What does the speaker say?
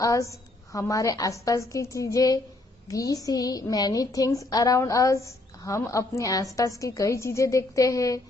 Us, हमारे आसपास की चीजें। We see many things around us. हम अपने आसपास की कई चीजें देखते हैं।